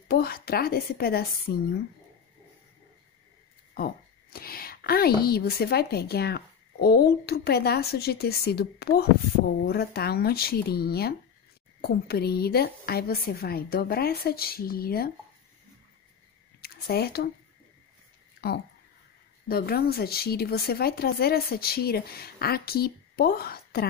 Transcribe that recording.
Por trás desse pedacinho, ó. Aí, você vai pegar outro pedaço de tecido por fora, tá? Uma tirinha comprida. Aí, você vai dobrar essa tira, certo? Ó, dobramos a tira e você vai trazer essa tira aqui por trás.